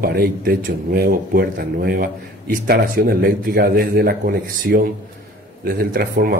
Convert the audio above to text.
Pared, techo nuevo, puerta nueva, instalación eléctrica desde la conexión, desde el transformador.